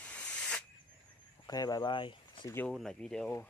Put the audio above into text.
OK, bye bye, see you next video.